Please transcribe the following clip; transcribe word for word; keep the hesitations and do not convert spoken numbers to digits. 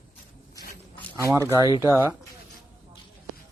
আমার গাড়িটা।